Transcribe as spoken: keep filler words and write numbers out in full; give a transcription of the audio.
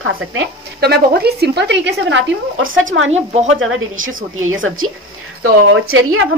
खा सकते हैं। तो मैं बहुत ही सिंपल तरीके से बनाती हूँ और सच मानिए बहुत ज़्यादा डिलीशियस होती है ये सब्जी। तो चलिए अब हम।